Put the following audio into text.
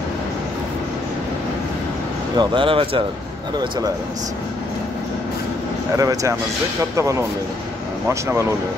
Bu yoqda aravachalarimiz. Aravachamizda katta balonli, mashina balonli.